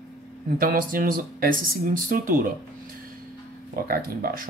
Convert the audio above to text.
Então nós temos essa seguinte estrutura, ó. Vou colocar aqui embaixo.